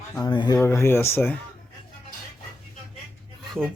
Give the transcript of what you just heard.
आणि हे बघा, हे असं आहे खूप.